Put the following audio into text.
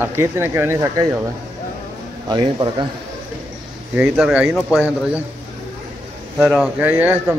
Aquí tiene que venirse aquello, ¿ves? Ahí para acá. Y ahí no puedes entrar ya. Pero aquí hay esto.